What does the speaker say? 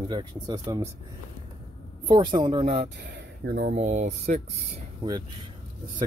Injection systems. 4-cylinder, not your normal 6, which 6.